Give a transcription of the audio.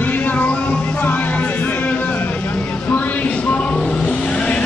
Got a little fire through the green smoke.